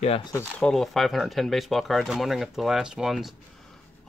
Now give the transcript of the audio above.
Yeah, it says a total of 510 baseball cards. I'm wondering if the last ones